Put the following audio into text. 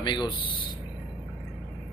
Amigos.